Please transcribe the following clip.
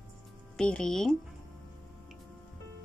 Piring.